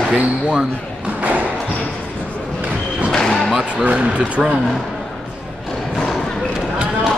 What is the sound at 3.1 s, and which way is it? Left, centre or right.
Basketball bounce, centre.